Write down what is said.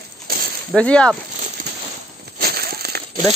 Udah siap? Udah.